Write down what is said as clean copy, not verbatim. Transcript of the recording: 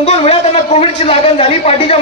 दोन वेळा त्यांना कोविडची लागण झाली. पाठीच्या.